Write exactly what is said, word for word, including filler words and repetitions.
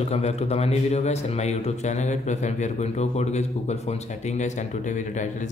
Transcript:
Welcome back to the my new video guys and my YouTube channel guys. Today friend, we are going to code guys Google phone setting guys, and today video title is.